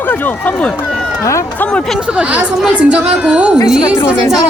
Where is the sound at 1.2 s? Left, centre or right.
Left.